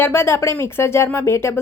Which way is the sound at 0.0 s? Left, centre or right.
Left.